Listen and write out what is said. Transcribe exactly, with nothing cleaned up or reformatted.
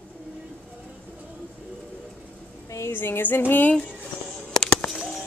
Amazing, isn't he?